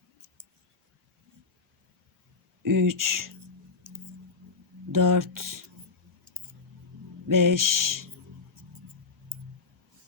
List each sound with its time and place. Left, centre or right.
2.6 s speech: right
4.9 s speech: right
7.3 s speech: right